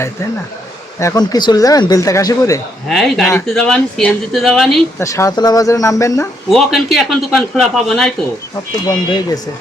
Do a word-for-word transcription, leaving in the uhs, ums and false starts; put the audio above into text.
তাই না? এখন কি চলে যাবেন বেলতা কাশীপুরে? হ্যাঁ, এই গাড়িতে যাবানি, সিএনজিতে যাবানি। তা সারতলা বাজারে নামবেন না? ও কেন কি এখন দোকান খোলা পাবো নাই তো? সব তো বন্ধ হয়ে গেছে।